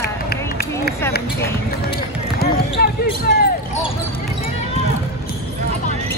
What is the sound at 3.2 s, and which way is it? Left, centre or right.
Basketball bounce, left.